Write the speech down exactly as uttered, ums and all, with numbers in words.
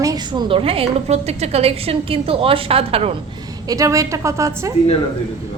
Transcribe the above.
অনেক সুন্দর। হ্যাঁ, এগুলো প্রত্যেকটা কালেকশন কিন্তু অসাধারণ। এটা ওয়েটটা কত আছে? তিন আনা দুই রতি।